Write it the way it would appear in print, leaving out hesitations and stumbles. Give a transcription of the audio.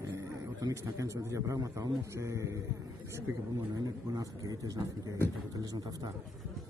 Όταν έχεις να κάνεις με τέτοια πράγματα όμως, φυσικό και επόμενο είναι ότι μπορεί να έρθουν και ήττες, να έρθουν και τα αποτελέσματα αυτά.